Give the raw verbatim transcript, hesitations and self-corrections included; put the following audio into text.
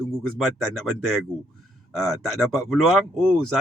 Tunggu kesempatan nak bantai aku. Ha, tak dapat peluang, oh.